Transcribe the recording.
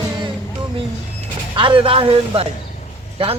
তুমি। আরে রাহেন ভাই, গান।